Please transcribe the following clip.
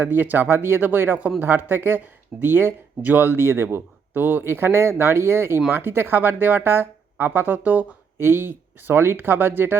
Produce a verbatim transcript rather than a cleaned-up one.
দিয়ে চাপা দিয়ে দেবো এরকম ধার থেকে, দিয়ে জল দিয়ে দেবো। তো এখানে দাঁড়িয়ে এই মাটিতে খাবার দেওয়াটা আপাতত এই সলিড খাবার যেটা।